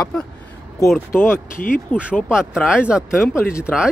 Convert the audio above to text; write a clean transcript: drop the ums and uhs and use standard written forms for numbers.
Cortou aqui, puxou pra trás a tampa ali de trás.